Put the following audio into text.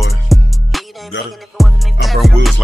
Got it. I burn wheels like.